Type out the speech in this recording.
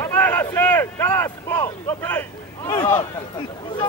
Ela, sim! Tá, bom, ok!